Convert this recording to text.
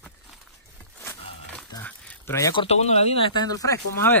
Ahí está. Pero ya cortó uno la Dina, ya está haciendo el fresco. Vamos a ver.